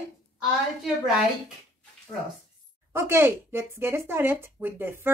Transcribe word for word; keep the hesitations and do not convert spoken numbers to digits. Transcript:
Algebraic process. Okay, let's get started with the first.